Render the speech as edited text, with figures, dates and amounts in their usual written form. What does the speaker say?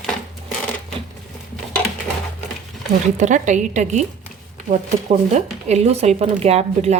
ನೋಡಿರಿ, ಈ ಥರ ಟೈಟಾಗಿ ಒತ್ತಿಕೊಂಡು ಎಲ್ಲೂ ಸ್ವಲ್ಪನೂ ಗ್ಯಾಪ್.